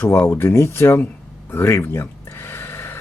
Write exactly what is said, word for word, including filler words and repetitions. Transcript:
Одиниця гривня.